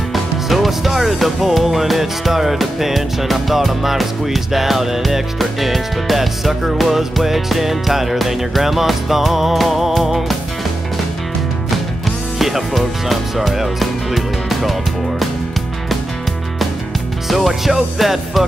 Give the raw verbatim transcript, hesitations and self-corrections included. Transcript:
So I started to pull and it started to pinch, and I thought I might have squeezed out an extra inch, but that sucker was wedged in tighter than your grandma's thong. Yeah, folks, I'm sorry, that was completely uncalled for. So I choked that fucker.